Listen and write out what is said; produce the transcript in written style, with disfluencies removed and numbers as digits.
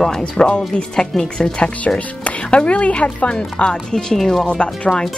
Drawings with all of these techniques and textures. I really had fun teaching you all about drawing.